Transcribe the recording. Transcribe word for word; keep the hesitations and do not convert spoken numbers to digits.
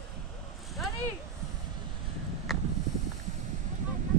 ¡Dani!